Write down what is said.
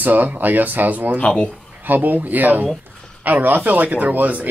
I guess, has one. Hubbell. Hubble, yeah. Hubble. I don't know. I feel like if there was